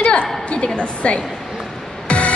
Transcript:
では聴いてください。